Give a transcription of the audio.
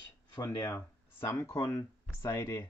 Von der Samcon-Seite.